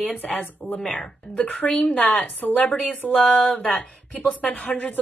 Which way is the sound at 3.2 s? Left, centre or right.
Left.